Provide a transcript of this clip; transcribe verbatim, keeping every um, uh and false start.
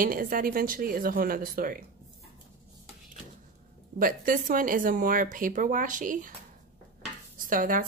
Is that eventually is a whole nother story. But this one is a more paper washi. So that's